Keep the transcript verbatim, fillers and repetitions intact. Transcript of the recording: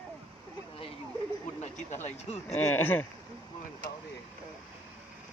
คิดอะไรอยู่คุณน่ะคิดอะไรอยู่ เออ มันเป็นเขาดิ